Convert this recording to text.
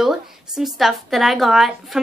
Some stuff that I got from